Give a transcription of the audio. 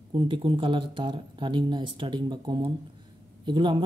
কোনটি কোন কালার তার, রানিং না স্টার্টিং বা কমন, এগুলো আমরা।